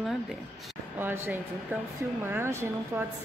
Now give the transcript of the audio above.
Lá dentro. Ó, gente, então filmagem não pode